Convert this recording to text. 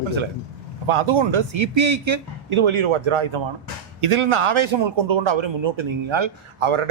മനസ്സിലായോ? അപ്പോൾ അതുകൊണ്ട് CPIക്ക് ഇത് വലിയൊരു വജ്രായുധമാണ്. ഇതിൽ നിന്ന് ആവേശം ഉൾക്കൊണ്ടുകൊണ്ട് അവർ മുന്നോട്ട് നീങ്ങിയാൽ അവരുടെ